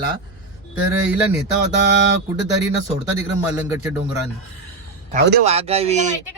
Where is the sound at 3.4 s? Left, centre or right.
Centre.